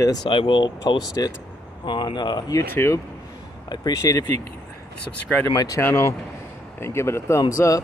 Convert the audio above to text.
This, I will post it on YouTube. I appreciate if you subscribe to my channel and give it a thumbs up.